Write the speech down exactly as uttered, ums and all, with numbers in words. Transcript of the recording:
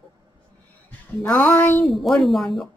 Nine. What am I?